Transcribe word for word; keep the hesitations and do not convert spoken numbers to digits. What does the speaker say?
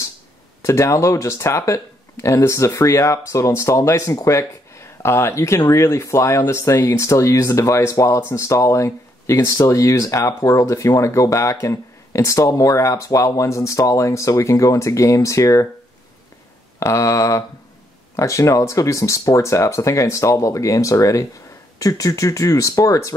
To download, just tap it. And this is a free app, so it'll install nice and quick. Uh, you can really fly on this thing. You can still use the device while it's installing. You can still use App World if you want to go back and install more apps while one's installing. So we can go into games here. Uh, actually, no, let's go do some sports apps. I think I installed all the games already. Two, two, two, two, sports.